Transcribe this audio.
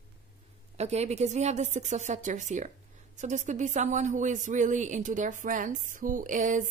Okay, because we have the Six of Scepters here. So this could be someone who is really into their friends, who is